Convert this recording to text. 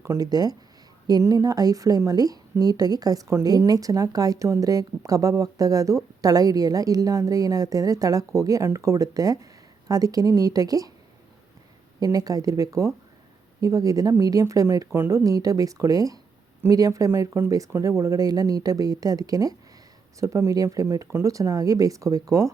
ಇಟ್ಕೊಂಡಿದ್ದೆ. ಎಣ್ಣೆನ ಹೈ ಫ್ಲೇಮಲ್ಲಿ ನೀಟಾಗಿ ಕಾಯಿಸ್ಕೊಂಡು, ಎಣ್ಣೆ ಚೆನ್ನಾಗಿ ಕಾಯ್ತು ಅಂದರೆ ಕಬಾಬ್ ಹಾಕಿದಾಗ ಅದು ತಳ ಹಿಡಿಯಲ್ಲ. ಇಲ್ಲ ಅಂದರೆ ಏನಾಗುತ್ತೆ ಅಂದರೆ ತಳಕ್ಕೆ ಹೋಗಿ ಅಂಟ್ಕೊಬಿಡುತ್ತೆ. ಅದಕ್ಕೇ ನೀಟಾಗಿ ಎಣ್ಣೆ ಕಾಯ್ದಿರಬೇಕು. ಇವಾಗ ಇದನ್ನು ಮೀಡಿಯಮ್ ಫ್ಲೇಮಲ್ಲಿ ಇಟ್ಕೊಂಡು ನೀಟಾಗಿ ಬೇಯಿಸ್ಕೊಳ್ಳಿ. ಮೀಡಿಯಮ್ ಫ್ಲೇಮಲ್ಲಿ ಇಟ್ಕೊಂಡು ಬೇಯಿಸ್ಕೊಂಡ್ರೆ ಒಳಗಡೆ ಎಲ್ಲ ನೀಟಾಗಿ ಬೇಯುತ್ತೆ. ಅದಕ್ಕೇ ಸ್ವಲ್ಪ ಮೀಡಿಯಮ್ ಫ್ಲೇಮ್ ಇಟ್ಕೊಂಡು ಚೆನ್ನಾಗಿ ಬೇಯಿಸ್ಕೋಬೇಕು.